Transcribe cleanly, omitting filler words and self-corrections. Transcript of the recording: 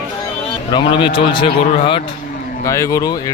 রমরমে চলছে গরুর হাট, গায়ে গরু।